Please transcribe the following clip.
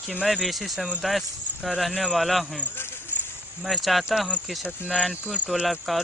कि मैं भी इसी समुदाय का रहने वाला हूँ। मैं चाहता हूँ कि सत्यनारायणपुर टोला।